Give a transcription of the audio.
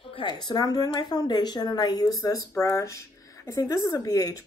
Okay, so now I'm doing my foundation and I use this brush. I think this is a BH.